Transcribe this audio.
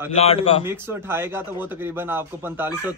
लाट का। मिक्स उठाएगा तो वो तकरीबन आपको 4500।